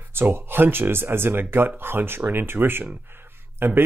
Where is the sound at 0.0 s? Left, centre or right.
Right.